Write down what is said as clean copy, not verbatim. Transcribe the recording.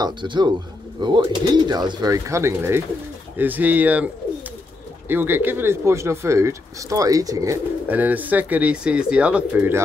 Out at all. But what he does very cunningly is he will get given his portion of food, start eating it, and then the second he sees the other food